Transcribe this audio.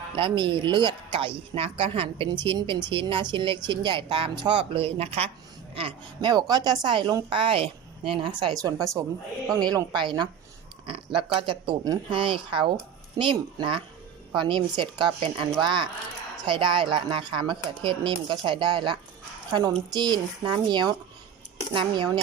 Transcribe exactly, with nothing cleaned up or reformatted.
และมีเลือดไก่นะก็หั่นเป็นชิ้นเป็นชิ้นนะชิ้นเล็กชิ้นใหญ่ตามชอบเลยนะคะอ่ะแม่โอก็จะใส่ลงไปเนี่ยนะใส่ส่วนผสมพวกนี้ลงไปเนาะ อ่ะแล้วก็จะตุ๋นให้เขานิ่มนะ พอนิ่มเสร็จก็เป็นอันว่าใช้ได้ละนะคะมะเขือเทศนิ่มก็ใช้ได้ละ ขนมจีนน้ำเงี้ยว น้ำเงี้ยวเนี่ย